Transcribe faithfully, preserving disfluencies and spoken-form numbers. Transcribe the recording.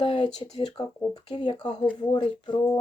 Четвірка кубків, яка говорить про.